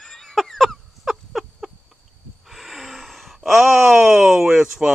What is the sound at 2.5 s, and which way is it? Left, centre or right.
Groan, centre.